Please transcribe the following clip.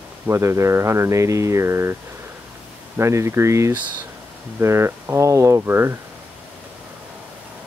Whether they're 180 or 90 degrees, they're all over.